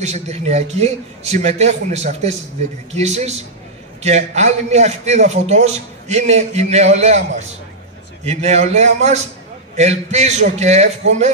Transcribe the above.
Τεχνιακοί συμμετέχουν σε αυτές τις διεκδικήσεις και άλλη μια χτίδα φωτός είναι η νεολαία μας. Η νεολαία μας, ελπίζω και εύχομαι.